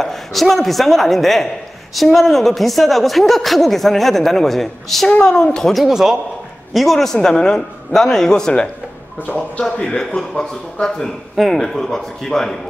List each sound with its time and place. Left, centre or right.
0.0 s a man's voice: centre
5.9 s a man's voice: centre
9.2 s speech: left
9.8 s a man's voice: centre
11.3 s a man's voice: centre